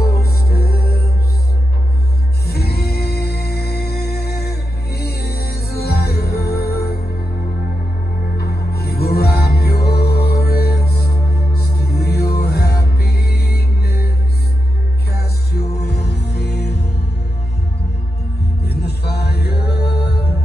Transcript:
Steps. Fear is a liar. He will rob your rest, steal your happiness, cast your fear in the fire.